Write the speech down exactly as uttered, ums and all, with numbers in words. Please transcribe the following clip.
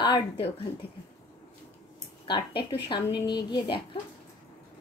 Card দে ওখান থেকে, কার্ডটা একটু সামনে নিয়ে গিয়ে দেখা।